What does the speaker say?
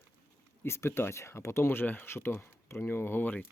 Іспитати, а потім уже що то про нього говорити.